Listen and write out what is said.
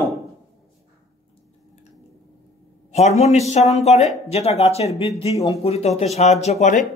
Hormone নিঃসরণ করে, যেটা গাছের বৃদ্ধি অঙ্কুরিত হতে সাহায্য করে।